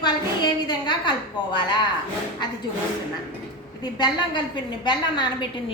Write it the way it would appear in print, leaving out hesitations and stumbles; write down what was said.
వాళ్ళకి ఏ విధంగా కలుపుకోవాలా అది చూపిస్తున్నా. ఇది బెల్లం కలిపిన, బెల్లం నానబెట్టిన.